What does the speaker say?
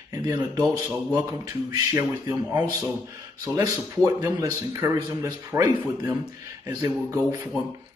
And then adults are welcome to share with them also. So let's support them. Let's encourage them. Let's pray for them as they will go for